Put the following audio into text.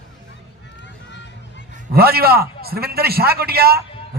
واہ جی واہ، سروندر شاہ گڈیا۔